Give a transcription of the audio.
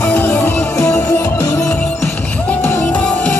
아니야, 왜 이래. 날 빨리.